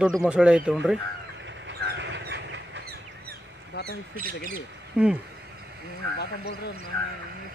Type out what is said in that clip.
ದೊಡ್ಡ ಮೊಸಳೆ ಐತೆ ನೋಡ್ರಿ.